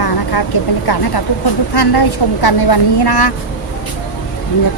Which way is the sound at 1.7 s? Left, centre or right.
Left.